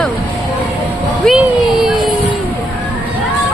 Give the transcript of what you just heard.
Whee!